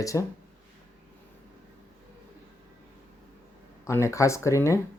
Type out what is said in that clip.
છે અને ખાસ કરીને.